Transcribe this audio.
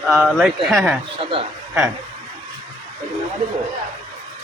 Like, হ্যাঁ। সাদা। হ্যাঁ। নামা দেবো।